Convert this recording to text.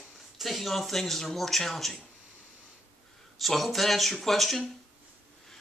Taking on things that are more challenging. So I hope that answers your question.